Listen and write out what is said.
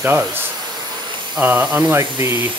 Does. Unlike the